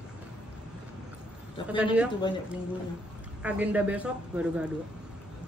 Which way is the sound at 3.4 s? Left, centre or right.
Centre.